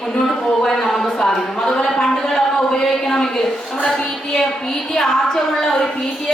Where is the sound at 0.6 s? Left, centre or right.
Centre.